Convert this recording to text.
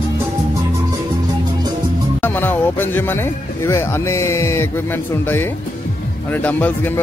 మన open gym అని ఇవే అన్ని ఎక్విప్మెంట్స్ ఉంటాయి. అంటే డంబల్స్ గింబల్స్.